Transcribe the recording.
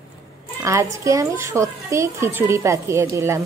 আজকে আমি সত্যিই খিচুড়ি পাকিয়ে দিলাম।